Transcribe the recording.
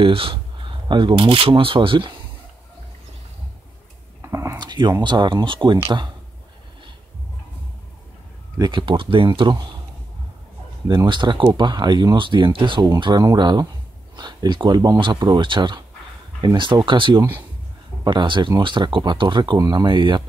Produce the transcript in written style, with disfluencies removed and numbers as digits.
Es algo mucho más fácil y vamos a darnos cuenta de que por dentro de nuestra copa hay unos dientes o un ranurado, el cual vamos a aprovechar en esta ocasión para hacer nuestra copa torre con una medida.